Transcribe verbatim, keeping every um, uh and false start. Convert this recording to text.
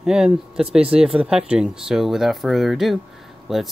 And that's basically it for the packaging. So without further ado, let's